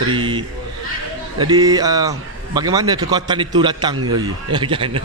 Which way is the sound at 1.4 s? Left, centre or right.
Centre.